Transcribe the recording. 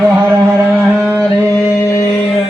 Har Har Mahadev.